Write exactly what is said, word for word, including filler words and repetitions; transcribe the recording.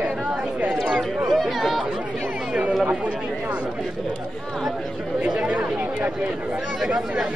E siamo venuti di.